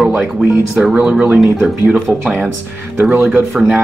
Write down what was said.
Like weeds. They're really, really neat. They're beautiful plants. They're really good for